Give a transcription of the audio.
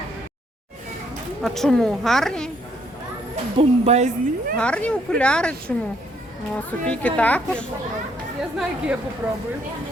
А чому? Гарні? Бомбезні. Гарні окуляри чому? О, Софійки також. Я знаю, які я попробую.